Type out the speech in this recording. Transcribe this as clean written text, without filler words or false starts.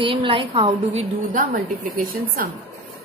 Same like how do we do the multiplication sum.